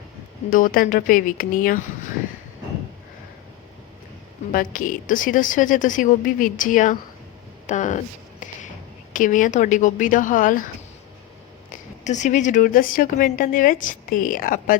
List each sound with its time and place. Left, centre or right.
0.5 s speech: left
4.5 s speech: left
11.7 s speech: left